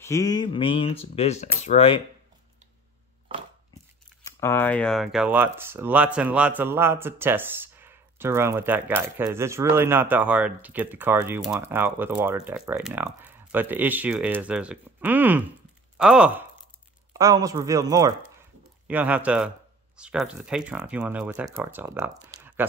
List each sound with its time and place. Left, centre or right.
0.0 s speech: centre
3.3 s a sound: centre
4.2 s speech: centre